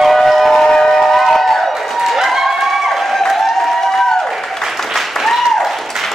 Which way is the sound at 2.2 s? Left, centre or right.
Centre.